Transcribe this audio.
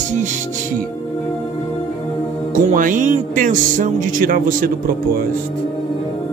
Insiste com a intenção de tirar você do propósito.